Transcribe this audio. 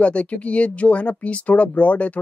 बात है, क्योंकि ये जो है ना पीस थोड़ा ब्रॉड है, थोड़ा।